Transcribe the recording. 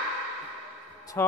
6।